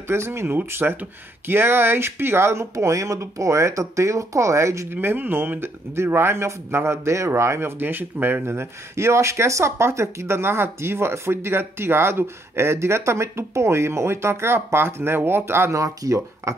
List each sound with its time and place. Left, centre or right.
0.1 s speech: right
5.0 s speech: right
7.8 s speech: right
8.5 s speech: right
15.8 s speech: right